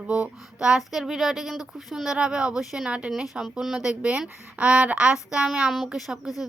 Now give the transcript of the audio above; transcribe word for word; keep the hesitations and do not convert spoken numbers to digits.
তো আজকের ভিডিওটি কিন্তু খুব সুন্দর হবে, অবশ্যই না টেনে সম্পূর্ণ দেখবেন। আর আজকে আমি আম্মুকে সব কিছু।